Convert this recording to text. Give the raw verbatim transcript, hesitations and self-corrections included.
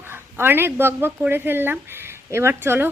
অনেক বক বক করে ফেললাম, এবার চলো।